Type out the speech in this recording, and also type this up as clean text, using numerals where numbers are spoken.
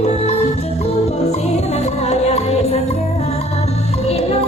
จะทูบบอกเสียนะคะอย่าให้สัญญา อีโล